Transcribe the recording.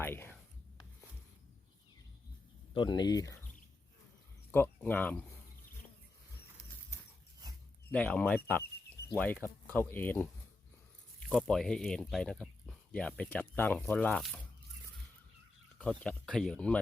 ต้นนี้ ก็งาม ได้เอาไม้ปักไว้ครับเข้าเอ็น ก็ปล่อยให้เอ็นไปนะครับ อย่าไปจับตั้งเพราะราก เขาจะขยันมา